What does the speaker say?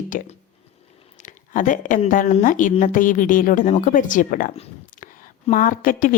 അത് എന്താണെന്ന് ഇന്നത്തെ ഈ വീഡിയോയിലൂടെ നമുക്ക് പരിചയപ്പെടാം. മാർക്കറ്റ്.